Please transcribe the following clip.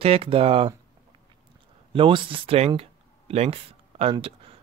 Take the lowest string length and